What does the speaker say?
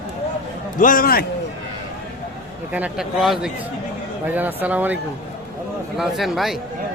দোয়া যাবে না। এখানে একটা ক্রস দেখছি। ভাইজান আসসালামু আলাইকুম, ভালো আছেন ভাই?